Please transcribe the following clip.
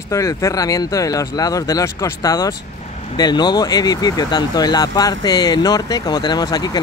El cerramiento de los lados, de los costados del nuevo edificio, tanto en la parte norte, como tenemos aquí, que